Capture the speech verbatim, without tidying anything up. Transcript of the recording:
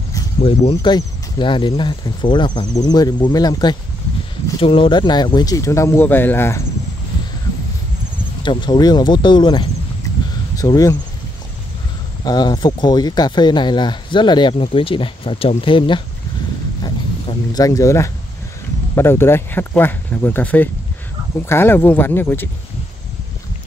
mười bốn cây, ra đến thành phố là khoảng bốn mươi đến bốn mươi lăm cây. Nói chung lô đất này quý anh chị chúng ta mua về là trồng sầu riêng là vô tư luôn này. Sầu riêng à, phục hồi cái cà phê này là rất là đẹp luôn quý anh chị này, và trồng thêm nhá. Đấy, còn ranh giới là bắt đầu từ đây hắt qua là vườn cà phê, cũng khá là vuông vắn nha quý anh chị.